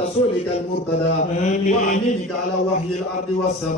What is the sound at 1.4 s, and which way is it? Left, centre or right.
Mantra, left.